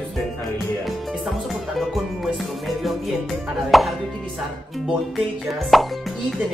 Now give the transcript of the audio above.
Sustentabilidad. Estamos aportando con nuestro medio ambiente para dejar de utilizar botellas y tener